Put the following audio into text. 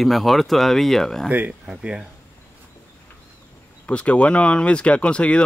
Y mejor todavía, ¿verdad? Sí, así es. Pues qué bueno, don Luis, que ha conseguido.